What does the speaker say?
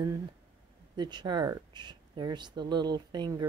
In the church, there's the little finger.